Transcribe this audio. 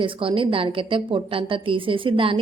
చేసుకొని దానికైతే పొట్టంతా తీసేసి దాన్ని.